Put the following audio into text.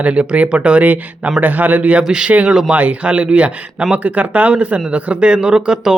Hallelujah. പ്രിയപ്പെട്ടവരെ, നമ്മുടെ hallelujah വിഷയങ്ങളുമായി ഹല്ലേലൂയ നമുക്ക് കർത്താവിന്റെ സന്നിധി ഹൃദയ നുറുക്കത്തോടെ.